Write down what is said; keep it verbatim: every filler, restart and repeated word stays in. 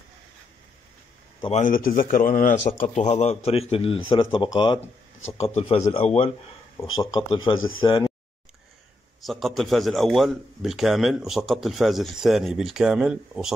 طبعا إذا بتتذكروا أنا سقطت هذا بطريقة الثلاث طبقات، سقطت الفاز الأول وسقطت الفاز الثاني، سقطت الفاز الأول بالكامل وسقطت الفاز الثاني بالكامل.